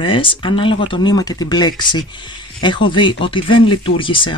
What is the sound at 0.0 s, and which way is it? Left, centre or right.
Speech, centre.